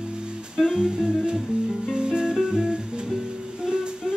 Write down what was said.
(no speech)